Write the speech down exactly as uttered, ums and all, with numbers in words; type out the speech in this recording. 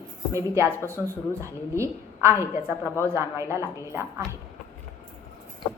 May be ती आजपासून सुरू झालेली आहे, त्याचा प्रभाव जाणवायला लागलेला आहे.